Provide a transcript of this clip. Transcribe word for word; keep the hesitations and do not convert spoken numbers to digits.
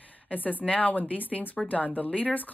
It says, now when these things were done, the leaders